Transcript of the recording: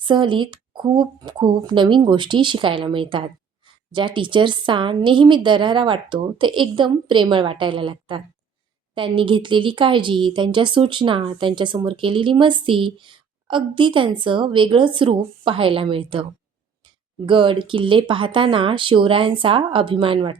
सहलीत खूप खूप नवीन गोष्टी शिकायला मिळतात. ज्या टीचर्सचा नेहमी दरारा वाटतो ते एकदम प्रेमळ वाटायला लागतात. त्यांनी घेतलेली काळजी, त्यांच्या सूचना, त्यांच्यासमोर केलेली मस्ती, अगदी त्यांचं वेगळंच रूप पाहायला मिळतं. गड किल्ले पाहताना शिवरायांचा अभिमान वाटतो.